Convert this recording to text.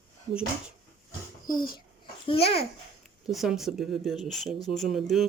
Może być? Nie. To sam sobie wybierzesz, jak złożymy biurko.